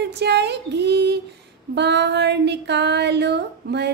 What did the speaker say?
जाएगी, बाहर निकालो मर।